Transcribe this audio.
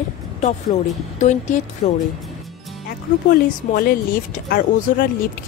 Top ফ্লোরে, 28th ফ্লোরে। Acropolis মলের লিফট আর ওজোরার লিফট।